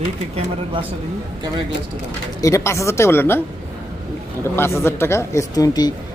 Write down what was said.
ক্যামেরার গ্লাসটা দেখি। ক্যামেরা গ্লাসটা দাও। এটা 5000 টাকা বললেন না? এটা 5000 টাকা S20।